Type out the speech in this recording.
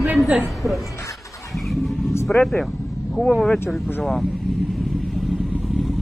Спрете я. Хубава вечер ви пожелавам.